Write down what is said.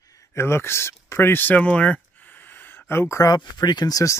It looks pretty similar. Outcrop, pretty consistent.